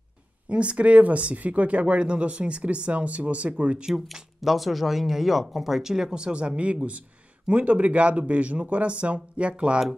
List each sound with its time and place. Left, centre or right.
0.5 s speech: right
3.9 s speech: centre; by 9.8 s right